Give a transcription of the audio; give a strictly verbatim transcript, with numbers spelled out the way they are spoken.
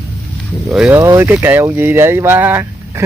Trời ơi, cái kèo gì vậy ba?